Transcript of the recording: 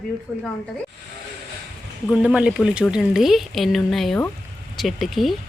బ్యూటిఫుల్గా ఉంటుంది. గుండు మల్లెపూలు చూడండి ఎన్ని ఉన్నాయో చెట్టుకి.